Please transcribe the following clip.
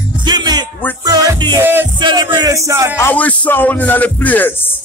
Give me with birthday celebration. And we sound in the place.